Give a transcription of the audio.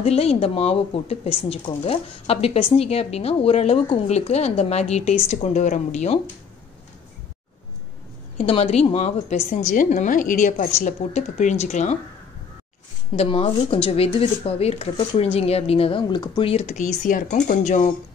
அதில் இந்த மாவை போட்டு பிசைஞ்சுக்கோங்க. அப்படி பிசைஞ்சிங்க அப்படின்னா ஓரளவுக்கு உங்களுக்கு அந்த மேகி டேஸ்ட்டு கொண்டு வர முடியும். இந்த மாதிரி மாவை பிசைஞ்சு நம்ம இடியாப்ப அச்சில் போட்டு இப்போ பிழிஞ்சிக்கலாம். இந்த மாவு கொஞ்சம் வெது வெதுப்பாகவே இருக்கிறப்ப புழிஞ்சிங்க அப்படின்னா தான் உங்களுக்கு புழியறதுக்கு ஈஸியாக இருக்கும். கொஞ்சம்